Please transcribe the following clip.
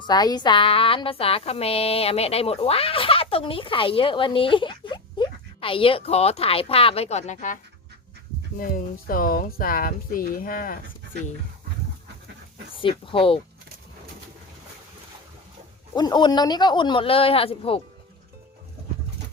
ภาษาอีสานภาษาเขมรอเมะได้หมดว้าตรงนี้ไข่เยอะวันนี้ ไข่เยอะขอถ่ายภาพไว้ก่อนนะคะ 1 2 3 4 5 14 16 อุ่นๆ ตรงนี้ก็อุ่นหมดเลยค่ะ 16